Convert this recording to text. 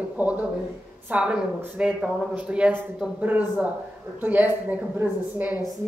Kodove savremenog sveta, onoga što jeste to brza, to jeste neka brza smena.